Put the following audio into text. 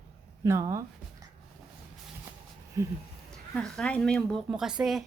No? Nakakain mo yung buhok mo kasi.